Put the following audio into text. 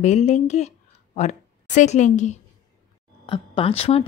Bell लेंगे और सेक लेंगे। अब पांचवा।